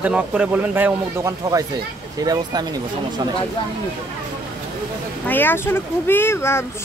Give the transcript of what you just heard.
Knock করে বলবেন ভাই অমুক দোকান ঠকাইছে, সেই ব্যবস্থা আমি নিব, সমস্যা নেই। ভাইয়া আসলে খুবই।